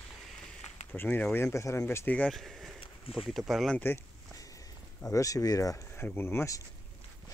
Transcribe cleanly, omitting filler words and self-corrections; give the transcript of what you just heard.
Pues mira, voy a empezar a investigar un poquito para adelante, a ver si hubiera alguno más.